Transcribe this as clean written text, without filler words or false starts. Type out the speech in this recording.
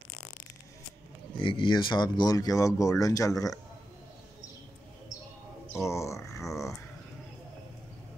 एक ये साथ गोल के बाद गोल्डन चल रहा है और।